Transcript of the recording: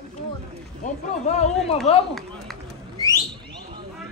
Vamos provar uma, vamos?